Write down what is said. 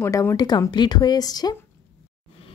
মোটামুটি কমপ্লিট হয়ে এসছে।